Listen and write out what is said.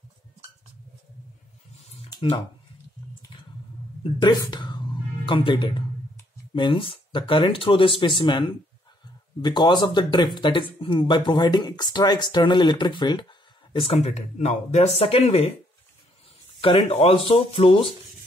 Now, drift completed means the current through the specimen because of the drift, that is by providing extra external electric field, is completed. Now, there's second way, current also flows.